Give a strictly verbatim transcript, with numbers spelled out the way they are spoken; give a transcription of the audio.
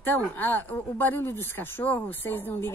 Então, a, o, o barulho dos cachorros, vocês não ligam.